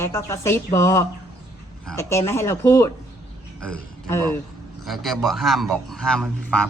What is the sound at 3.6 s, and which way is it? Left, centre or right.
Speech, right.